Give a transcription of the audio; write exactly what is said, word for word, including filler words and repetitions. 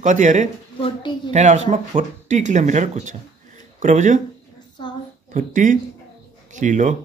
कति अरे? Ten आवर्समा forty kilometre कुद्छ। कुरा बुझ्यो? Forty kilo.